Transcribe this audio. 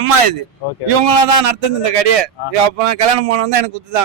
அம்மா இது. இவங்கள தான் நடத்துது இந்த கடையை. அப்புறம் கல்யாணம் போனவங்க தான் எனக்கு குத்துதாங்க.